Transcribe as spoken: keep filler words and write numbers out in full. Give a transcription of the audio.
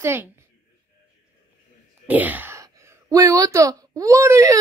Thing. Yeah. Wait, what the? What are you?